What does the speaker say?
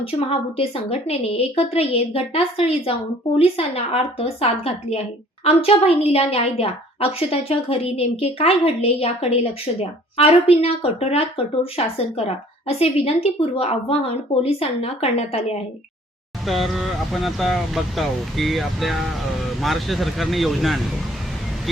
पंचमहाभूते संघटनेने एकत्र येत घटनास्थळी जाऊन पोलिसांना आर्त साथ घातली आहे. आमच्या बहिणीला न्याय द्या, अक्षताच्या घरी नेमके काय घडले याकडे लक्ष द्या, आरोपींना कठोरात कठोर शासन करा, असे विनंतीपूर्व आवाहन पोलिसांना करण्यात आले आहे. तर आपण आता बघता आहोत की आपल्या महाराष्ट्र सरकारने योजना आणली.